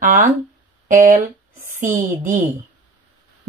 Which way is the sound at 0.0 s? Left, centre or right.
Right.